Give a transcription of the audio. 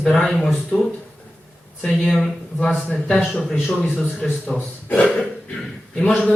Збираємось тут, це є, власне, те, що прийшов Ісус Христос. І може би